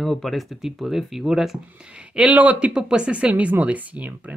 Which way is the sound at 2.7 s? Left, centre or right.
Centre.